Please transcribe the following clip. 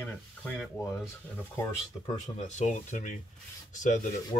Clean it was, and of course the person that sold it to me said that it worked.